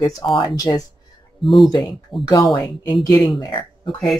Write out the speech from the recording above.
On just moving, going, and getting there. Okay,